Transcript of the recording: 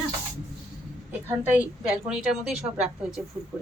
এখানটাই ব্যালকনিটার মধ্যেই সব রাখতে হয়েছে ভুল করে।